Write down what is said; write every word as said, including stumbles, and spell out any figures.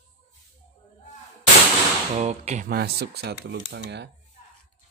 Oke, masuk satu lubang ya.